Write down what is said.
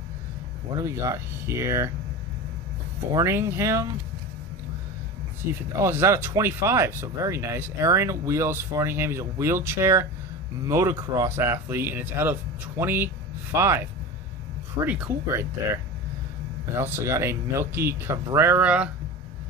What do we got here? Forningham. Let's see if it, oh, it's out of 25, so very nice. Aaron Wheels Forningham. He's a wheelchair motocross athlete, and it's out of 25. Pretty cool right there. We also got a Milky Cabrera.